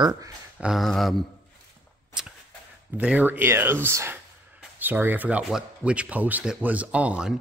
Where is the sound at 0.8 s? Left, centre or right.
Centre.